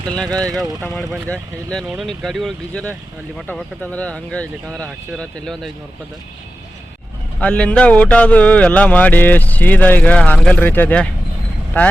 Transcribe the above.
ಹೋಟೆಲ್ನಾಗ ಈಗ ಊಟ ಮಾಡಿ ಬಂದೆ. ಇಲ್ಲೇ ನೋಡು, ನೀ ಗಾಡಿ ಒಳಗೆ ಡೀಸೆಲ್ ಅಲ್ಲಿ ಮಟ್ಟ ಹೋಗತ್ತಂದ್ರೆ ಹಂಗೆ, ಇಲ್ಲಿಕಂದ್ರೆ ಹಾಕ್ಸಿದ್ರ ಇಲ್ಲೇ ಒಂದು 500 ರೂಪಾಯ್ದು. ಅಲ್ಲಿಂದ ಊಟ ಅದು ಎಲ್ಲ ಮಾಡಿ ಸೀದಾ ಈಗ ಹಾನಗಲ್ ರೀಚ್ ಅದೆ.